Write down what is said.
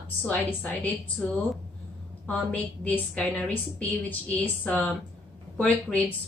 So I decided to make this kind of recipe, which is pork ribs.